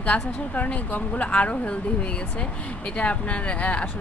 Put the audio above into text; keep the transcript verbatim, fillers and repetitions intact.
গাছ আসার কারণে এই গমগুলো আরও হেলদি হয়ে গেছে। এটা আপনার আসলে।